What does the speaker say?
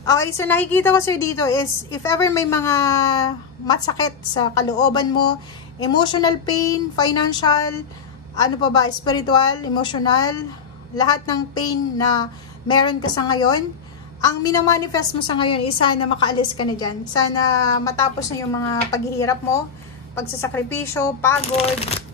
Okay, so nakikita ko, sir, dito is if ever may mga masakit sa kalooban mo, emotional pain, financial, ano pa ba, spiritual, emotional, lahat ng pain na meron ka sa ngayon, ang minamanifest mo sa ngayon is sana makaalis ka na dyan. Sana matapos na yung mga paghihirap mo, pagsasakripisyo, pagod.